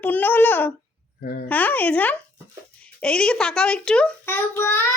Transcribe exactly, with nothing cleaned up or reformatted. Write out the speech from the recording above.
পূর্ণ হলো? হ্যাঁ। হ্যাঁ এজান, এইদিকে তাকাও একটু।